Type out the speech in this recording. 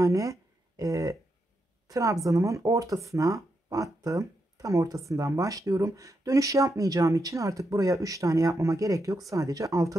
Tane trabzanımın ortasına battım. Tam ortasından başlıyorum. Dönüş yapmayacağım için artık buraya 3 tane yapmama gerek yok. Sadece 6.